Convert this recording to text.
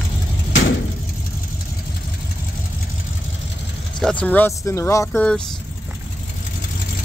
It's got some rust in the rockers.